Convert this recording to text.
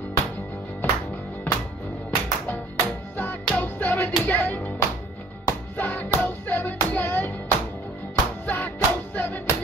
Psycho 78. Psycho 78. Psycho 78.